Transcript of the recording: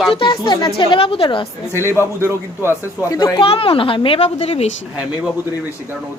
জুতা আছে না ছেলে বাবুদেরও আছে? ছেলে বাবুদেরও কিন্তু আছে। সো কিন্তু কম মনে হয়, মেয়ে বাবুদেরই বেশি। হ্যাঁ, মেয়ে বাবুদেরই বেশি, কারণ।